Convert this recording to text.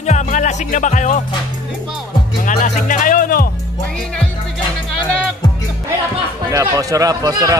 Mga lasing na ba kayo? Mga lasing na kayo, no? Mahina yung bigay ng alak. Na, posture up, posture up.